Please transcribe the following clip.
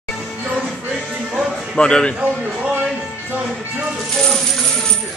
Known you for 18 months. Come on, Debbie. Tell your line, telling you the truth, the full.